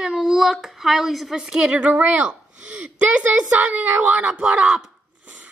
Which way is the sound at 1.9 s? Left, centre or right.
Right.